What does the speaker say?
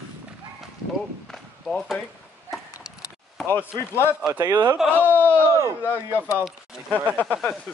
Oh, ball fake. Oh, sweep left. Oh, take it to the hoop. Oh, no, you got fouled.